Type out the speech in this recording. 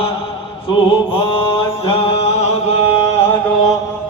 સુભાંજાવાનો.